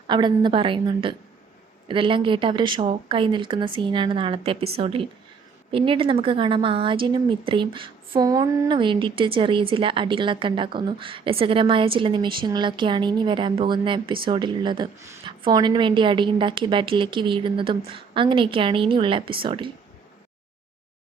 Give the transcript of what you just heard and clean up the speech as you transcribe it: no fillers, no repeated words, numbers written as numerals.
അവിടെ നിന്ന് പറയുന്നുണ്ട്. ഇതെല്ലാം കേട്ട് അവർ ഷോക്കായി നിൽക്കുന്ന സീനാണ് നാളത്തെ എപ്പിസോഡിൽ. പിന്നീട് നമുക്ക് കാണാം ആര്യനും മിത്രയും ഫോണിന് വേണ്ടിയിട്ട് ചെറിയ ചില അടികളൊക്കെ ഉണ്ടാക്കുന്നു. രസകരമായ ചില നിമിഷങ്ങളൊക്കെയാണ് ഇനി വരാൻ പോകുന്ന എപ്പിസോഡിലുള്ളത്. ഫോണിന് വേണ്ടി അടിയുണ്ടാക്കി ബെഡിലേക്ക് വീഴുന്നതും അങ്ങനെയൊക്കെയാണ് ഇനിയുള്ള എപ്പിസോഡിൽ.